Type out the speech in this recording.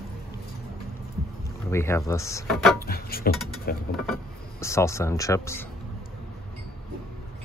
What do we have this? Salsa and chips.